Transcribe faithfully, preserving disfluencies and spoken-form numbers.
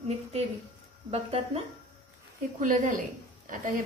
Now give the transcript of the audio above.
निघते बी. बघतात ना, हे खुलं झालंय. आता हे.